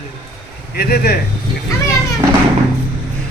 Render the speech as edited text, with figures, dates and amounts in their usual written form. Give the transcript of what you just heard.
এ দে দে। আমি।